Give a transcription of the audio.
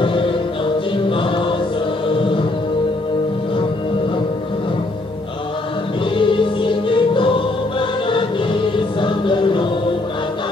Ami, si tu tombes, un ami sort de l'ombre.